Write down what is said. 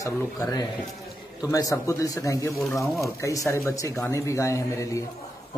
सब लोग कर रहे हैं, तो मैं सबको दिल से thank you बोल रहा हूँ। और कई सारे बच्चे गाने भी गाए हैं मेरे लिए।